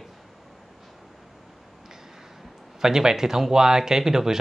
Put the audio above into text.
Và như vậy thì thông qua cái video vừa